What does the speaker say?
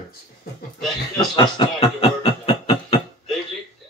There's less time to work now.